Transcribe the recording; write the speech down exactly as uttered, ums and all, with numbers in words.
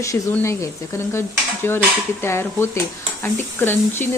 शिजवून नाही घ्यायचं, कारण का जेव्हा रेसिपी तयार होते आणि ती क्रंचीनेस.